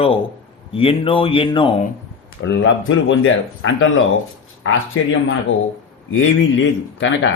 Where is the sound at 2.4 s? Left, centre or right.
Left.